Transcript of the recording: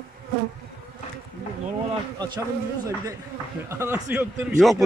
Şimdi normal açalım diyoruz da bir de anası yoktur bir şey. Yok.